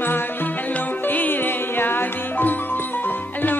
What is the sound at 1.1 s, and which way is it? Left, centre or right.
Music, left.